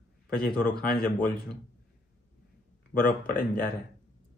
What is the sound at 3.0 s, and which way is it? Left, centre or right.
Speech, left.